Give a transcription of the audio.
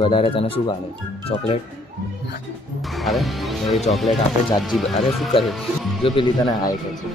વધારે તને શું ભાવે? ચોકલેટ? અરે, એ ચોકલેટ આપે જાજી. અરે, શું કરે? જો પેલી તને હાય કહે છે.